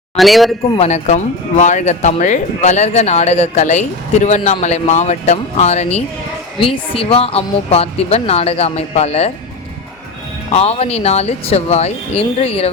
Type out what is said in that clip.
அனைவருக்கும் வணக்கம். வாழ்க தமிழ், வளர்க நாடகக்கலை. திருவண்ணாமலை மாவட்டம் Arani we. Siva Ammu Parthiban நாடக அமைப்பாளர். ஆவணி 4 செவ்வாய் இன்று இரவு.